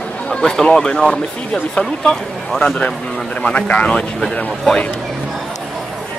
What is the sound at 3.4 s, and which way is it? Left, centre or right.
Speech, left.